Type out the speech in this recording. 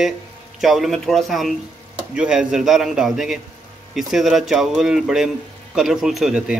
चावलों में थोड़ा सा हम जो है ज़रदा रंग डाल देंगे, इससे ज़रा चावल बड़े कलरफुल से हो जाते हैं।